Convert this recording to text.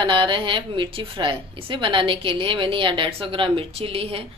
बना रहे हैं मिर्ची फ्राई। इसे बनाने के लिए मैंने यहाँ 150 ग्राम मिर्ची ली है।